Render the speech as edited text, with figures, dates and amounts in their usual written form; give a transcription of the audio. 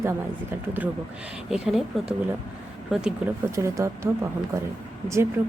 Gamma is equal to ধ্রুবক। এখানে প্রতীকগুলো প্রচলিত অর্থ বহন করে। যে।